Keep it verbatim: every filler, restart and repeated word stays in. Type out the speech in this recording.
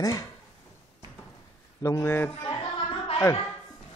Này. Lông ờ.